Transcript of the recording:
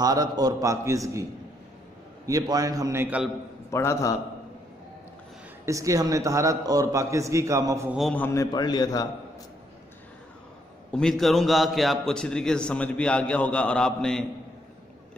तहारत और पाकीज़गी, ये पॉइंट हमने कल पढ़ा था। इसके हमने तहारत और पाकीज़गी का मफ़हूम हमने पढ़ लिया था। उम्मीद करूँगा कि आपको अच्छी तरीके से समझ भी आ गया होगा और आपने।